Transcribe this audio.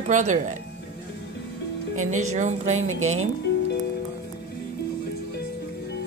Brother at? In his room playing the game?